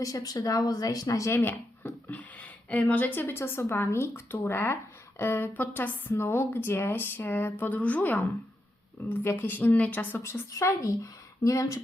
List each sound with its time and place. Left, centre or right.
0.0 s speech: left
1.3 s speech: left
10.2 s a woman's voice: left